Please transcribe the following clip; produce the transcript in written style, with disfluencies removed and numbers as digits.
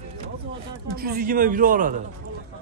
320 yuraveradi.